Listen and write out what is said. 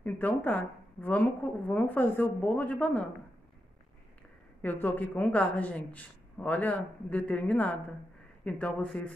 Então tá, vamos fazer o bolo de banana. Eu tô aqui com garra, gente. Olha, determinada. Então vocês